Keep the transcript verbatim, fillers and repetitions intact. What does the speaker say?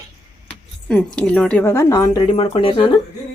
ಹ್ಞೂ ಇಲ್ಲಿ ನೋಡ್ರಿ, ಇವಾಗ ನಾನು ರೆಡಿ ಮಾಡ್ಕೊಂಡಿರಿ ನಾನು.